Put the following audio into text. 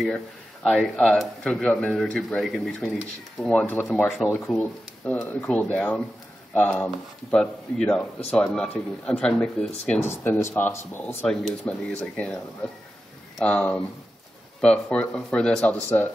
Here, I took a minute or two break in between each one to let the marshmallow cool down. But you know, so I'm not taking. I'm trying to make the skins as thin as possible so I can get as many as I can out of it. But for this, I'll just